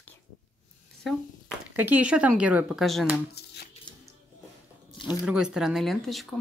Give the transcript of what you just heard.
Все. Какие еще там герои, покажи нам. С другой стороны ленточку.